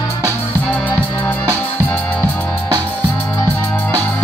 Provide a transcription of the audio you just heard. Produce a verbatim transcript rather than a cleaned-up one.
(no speech)